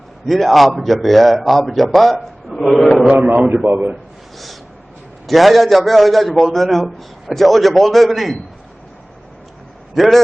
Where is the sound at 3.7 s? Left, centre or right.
Right.